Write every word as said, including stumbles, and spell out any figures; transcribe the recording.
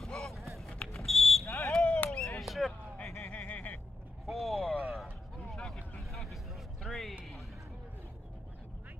Oh, shit. Hey, hey, hey, hey, hey. Four. Two seconds, two seconds. Three.